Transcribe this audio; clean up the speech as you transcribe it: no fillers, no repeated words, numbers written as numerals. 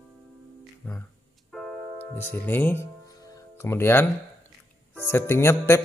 Nah, di sini kemudian settingnya tap.